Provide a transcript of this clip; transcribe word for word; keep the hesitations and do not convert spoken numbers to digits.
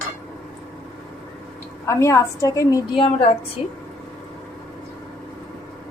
আমি আঁচটাকে মিডিয়াম রাখছি।